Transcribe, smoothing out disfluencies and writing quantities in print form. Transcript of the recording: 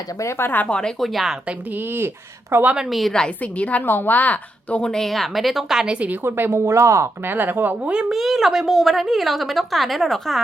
จะไม่ได้ประทานพรให้คุณอย่างเต็มที่ เพราะว่ามันมีหลายสิ่งที่ท่านมองว่าตัวคุณเองอ่ะไม่ได้ต้องการในสิ่งที่คุณไปมูหรอกนะหลายๆคนบอกอุ้ยมี่เราไปมูมาทั้งที่เราจะไม่ต้องการได้เลยหรอคะ